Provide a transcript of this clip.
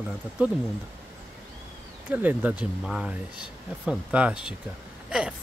Planta, todo mundo. Que é linda demais, é fantástica, é.